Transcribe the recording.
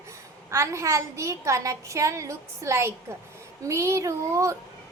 Unhealthy connection looks like. మీరు.